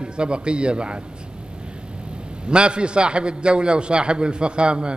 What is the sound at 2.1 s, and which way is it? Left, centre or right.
A man's voice, right.